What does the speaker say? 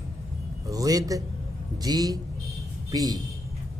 With GP.